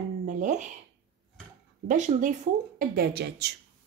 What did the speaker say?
مليح باش نضيفوا الدجاج.